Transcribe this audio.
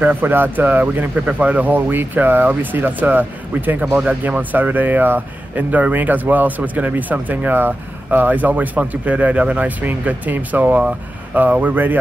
For that, we're getting prepared for the whole week. Obviously, that's we think about that game on Saturday in the rink as well. So it's going to be something. It's always fun to play there. They have a nice rink, good team. So we're ready.